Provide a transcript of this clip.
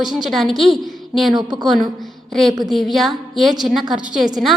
పోషించడానికి నేను ఒప్పుకోను. రేపు దివ్య ఏ చిన్న ఖర్చు చేసినా.